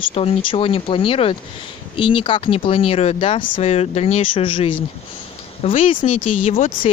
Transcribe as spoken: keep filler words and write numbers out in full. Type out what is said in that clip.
Что он ничего не планирует и никак не планирует, да, свою дальнейшую жизнь. Выясните его цели.